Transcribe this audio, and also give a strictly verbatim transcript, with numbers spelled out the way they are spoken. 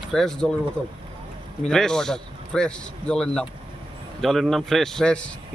Fresh জলের বোতল, mineral water, fresh জলের নাম। জলের নাম ফ্রেশ। ফ্রেশ।